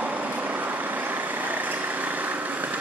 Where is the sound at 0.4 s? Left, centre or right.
Right.